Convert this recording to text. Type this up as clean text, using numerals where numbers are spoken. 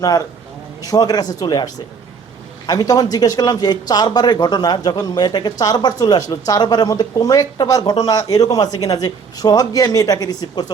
আপনার সোহাগের কাছে চলে আসছে। আমি তখন জিজ্ঞেস করলাম যে এই চারবারের ঘটনা, যখন মেয়েটাকে চারবার চলে আসলো, চারবারের মধ্যে কোনো একটা বার ঘটনা এরকম আছে কিনা যে সোহাগ গিয়ে মেয়েটাকে রিসিভ করছে।